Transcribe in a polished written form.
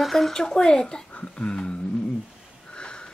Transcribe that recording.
中にチョコ入れたい。うん。